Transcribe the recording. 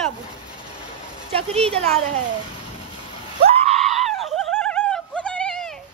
अब चक्री जला रहे हैं।